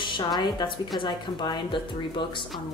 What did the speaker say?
Shy, that's because I combined the three books on